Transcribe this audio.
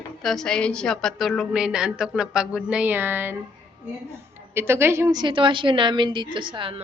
Tapos ayun siya, patulog na, inaantok na, pagod na yan. Ito guys yung sitwasyon namin dito sa ano.